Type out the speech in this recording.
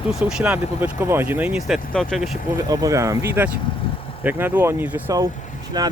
Tu są ślady po beczkowozie. No i niestety to, czego się obawiałem. Widać jak na dłoni, że są ślady.